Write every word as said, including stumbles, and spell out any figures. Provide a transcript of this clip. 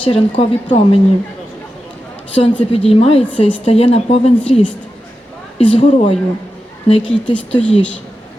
Ранкові промені. Сонце підіймається і стає на повен зріст, із горою, на якій ти стоїш.